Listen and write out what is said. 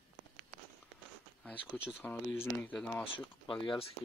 Mana shu ko'chatxonada 100 mingtadan oshiq bolgarskiy.